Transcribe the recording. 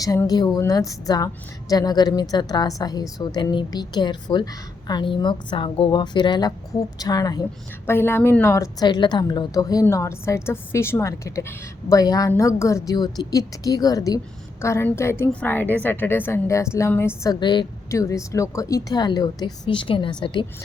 घेऊनच जा. ज्यांना गरमीचा त्रास आहे, सो त्यांनी बी केअरफुल आणि मग जा. गोवा फिरायला खूप छान आहे. पहिला आम्ही नॉर्थ साईडला थांबलो होतो. हे नॉर्थ साईडचं फिश मार्केट आहे. भयानक गर्दी होती, इतकी गर्दी, कारण की I think Friday, Saturday, Sunday असल्यामुळे सगळे ट्युरिस्ट लोक इथे आले होते फिश घेण्यासाठी.